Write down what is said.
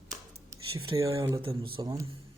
Şifreyi ayarladığımız zaman.